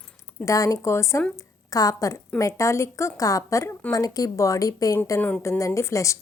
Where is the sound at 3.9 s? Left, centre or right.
Left.